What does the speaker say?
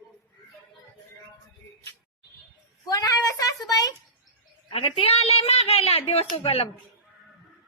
कोण आहे व सासूबाई? अगं ते आलंय मागायला, दिवस उगायला.